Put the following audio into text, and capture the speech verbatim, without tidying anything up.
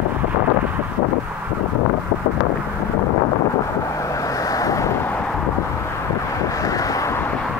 (no speech)